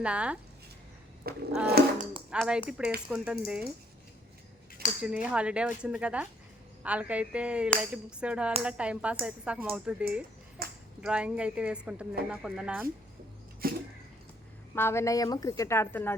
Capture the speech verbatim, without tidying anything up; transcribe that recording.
నా అవైతే ఇప్పుడు వేసుకుంటుంది కూర్చుని. హాలిడే వచ్చింది కదా వాళ్ళకైతే ఇలాంటి బుక్స్ ఇవ్వడం వల్ల టైం పాస్ అయితే సగం అవుతుంది. డ్రాయింగ్ అయితే వేసుకుంటుంది మా కుందన. మా వినయ్ ఏమో క్రికెట్ ఆడుతున్నాడు.